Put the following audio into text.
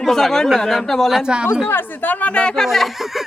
প্রচার করেন না, নামটা বলেন। বুঝতে পারছি, তার মানে এখানে।